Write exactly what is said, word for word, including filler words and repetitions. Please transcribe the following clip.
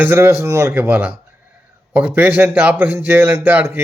Reservation ఉన్న వాళ్ళకి ఇవ్వాలా? ఒక పేషెంట్ని ఆపరేషన్ చేయాలంటే ఆడికి.